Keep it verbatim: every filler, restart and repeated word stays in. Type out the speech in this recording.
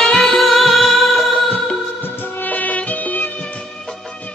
Ram.